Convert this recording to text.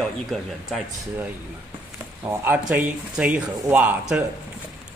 有一个人在吃而已嘛。哦啊，这一盒哇，这。